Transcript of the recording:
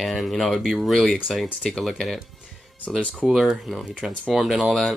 And, you know, it'd be really exciting to take a look at it. So there's Cooler, you know, he transformed and all that.